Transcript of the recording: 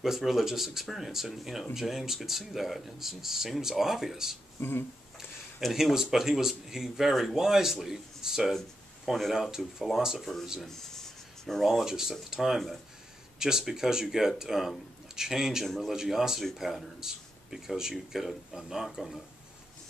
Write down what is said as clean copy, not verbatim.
With religious experience. And, you know, James could see that. It seems obvious. Mm-hmm. And he very wisely pointed out to philosophers and neurologists at the time that just because you get a change in religiosity patterns, because you get a knock on the